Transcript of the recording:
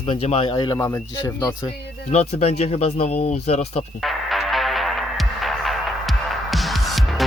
Będzie maj, a ile mamy dzisiaj w nocy? W nocy będzie chyba znowu 0 stopni.